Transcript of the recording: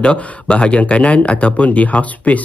Bahagian kanan ataupun di half space.